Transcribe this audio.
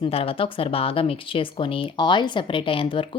తర్వాత ఒకసారి బాగా మిక్స్ చేసుకొని ఆయిల్ సెపరేట్ అయ్యేంత వరకు.